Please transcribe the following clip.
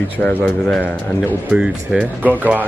Chairs over there and little booths here. Got to go out.